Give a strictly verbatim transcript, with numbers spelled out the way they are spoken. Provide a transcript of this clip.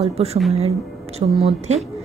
অল্প সময়ের মধ্যে।